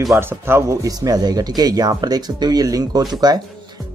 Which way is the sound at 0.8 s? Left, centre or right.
Right.